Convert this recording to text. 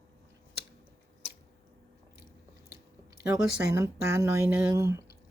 เราก็ใส่น้ำตาลหน่อยนึง